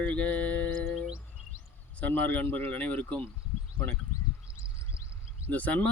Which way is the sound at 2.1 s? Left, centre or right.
Left.